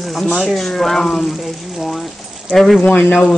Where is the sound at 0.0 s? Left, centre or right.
Centre.